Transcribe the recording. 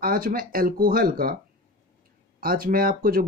आज मैं अल्कोहल का, आज मैं आपको जो